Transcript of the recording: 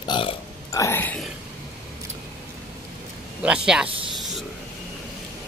Gracias.